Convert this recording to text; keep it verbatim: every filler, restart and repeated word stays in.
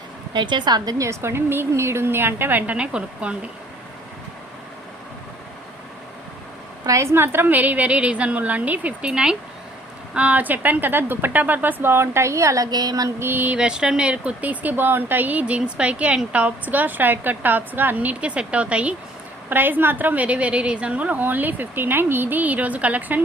దయచేసి అర్థం చేసుకోండి. మీకు నీడ్ ఉంది అంటే వెంటనే కొనుక్కోండి. ప్రైస్ మాత్రం very very reasonable అండి, ఫిఫ్టీ నైన్. చెప్పాను కదా, దుపట్టా పర్పస్ బాగుంటాయి. అలాగే మనకి వెస్ట్రన్ వేర్ కుర్తీస్కి బాగుంటాయి, జీన్స్ పైకి అండ్ టాప్స్గా, స్ట్రైట్ కట్ టాప్స్గా అన్నిటికీ సెట్ అవుతాయి. ప్రైస్ మాత్రం very very reasonable, only fifty nine. ఇది ఈరోజు కలెక్షన్.